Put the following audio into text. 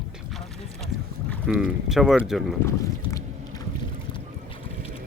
সবার জন্য।